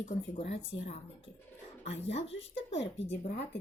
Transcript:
Конфігурації равликів. А як же ж тепер підібрати?